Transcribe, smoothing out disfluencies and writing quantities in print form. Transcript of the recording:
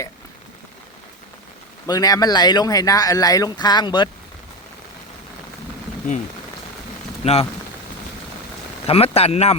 เบิ่งแน่ มันไหลลงไฮ่นา ไหลลงทางเบิด เนาะ ถ้ามาตันน้ำ